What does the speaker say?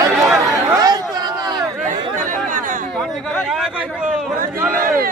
కార్తీక నాయకత్వం.